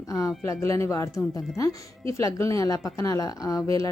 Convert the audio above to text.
ఫ్లగ్లని వాడుతూ ఉంటాం కదా, ఈ ఫ్లగ్లని అలా పక్కన అలా.